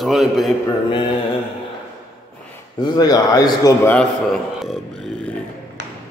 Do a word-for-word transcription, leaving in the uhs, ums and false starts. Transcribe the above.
Toilet paper, man. This is like a high school bathroom.